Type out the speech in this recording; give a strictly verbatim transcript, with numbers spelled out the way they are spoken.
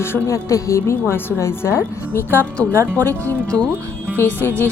ভীষণই একটা heavy moisturiser. Makeup তোলার পরে কিন্তু ফেসে যে।